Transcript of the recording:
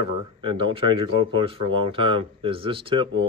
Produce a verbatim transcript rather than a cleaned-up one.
And don't change your glow plugs for a long time, is this tip will